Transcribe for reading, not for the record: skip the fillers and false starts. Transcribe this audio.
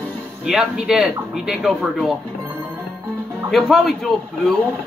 Yep, he did. He did go for a duel. He'll probably duel Boo.